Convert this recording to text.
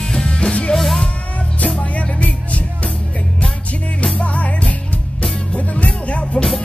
She arrived to Miami Beach in 1985 with a little help from.